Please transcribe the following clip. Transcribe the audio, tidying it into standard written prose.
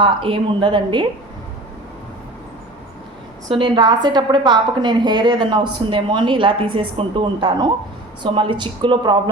ఏముండదండి. సో నేను రాసేటప్పుడే పాపకు నేను హెయిర్ ఏదన్నా వస్తుందేమో అని ఇలా తీసేసుకుంటూ ఉంటాను. సో మళ్ళీ చిక్కులో ప్రాబ్లం.